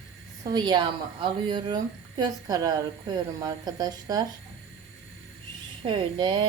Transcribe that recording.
Sıvı yağımı alıyorum. Göz kararı koyuyorum arkadaşlar. Şöyle.